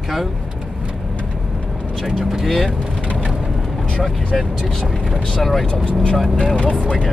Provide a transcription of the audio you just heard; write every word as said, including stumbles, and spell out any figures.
Cone. Change up a gear. The track is empty, so we can accelerate onto the track now, and off we go.